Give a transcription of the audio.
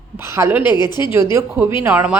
ভালো লেগেছে, যদিও খুবই নর্মাল।